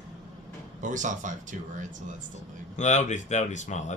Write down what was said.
But we saw 5-2, right? So that's still big. Well, that would be small.